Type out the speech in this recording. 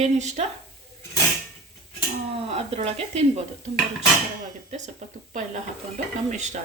ಏನಿಷ್ಟ ಅದರೊಳಗೆ ತಿನ್ಬೋದು. ತುಂಬ ರುಚಿಕರವಾಗಿರುತ್ತೆ. ಸ್ವಲ್ಪ ತುಪ್ಪ ಎಲ್ಲ ಹಾಕ್ಕೊಂಡು ನಮ್ಮ ಇಷ್ಟ.